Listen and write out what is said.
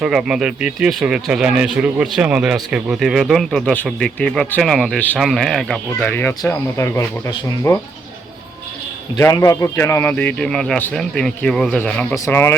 দর্শক, আপনাদের প্রীতি ও শুভেচ্ছা জানিয়ে শুরু করছি আমাদের আজকের প্রতিবেদন। তো দর্শক, দেখতেই পাচ্ছেন আমাদের সামনে এক আপু দাঁড়িয়ে আছে, আমরা তার গল্পটা শুনবো, জানবো আপু কেন আমাদের ইউটিউব মাঝে আসলেন, তিনি কি বলতে চান। আপু, আসসালামু।